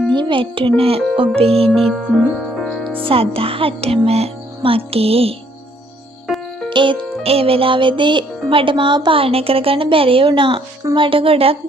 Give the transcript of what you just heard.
වැටුණ ඔබේ නෙත් සදාටම මගේ. ඒත් ඒ වෙලාවේදී මට මාව පාලනය කරගන්න බැරි වුණා. මට ගොඩක්.